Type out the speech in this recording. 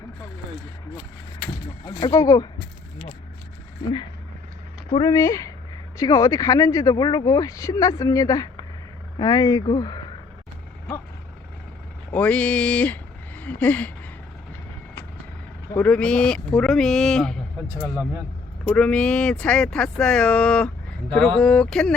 아이고, 아이고. 보름이 지금 어디 가는지도 모르고 신났습니다. 아이고. 오이. 보름이, 보름이, 산책하려면 보름이 차에 탔어요. 간다. 그리고 캔.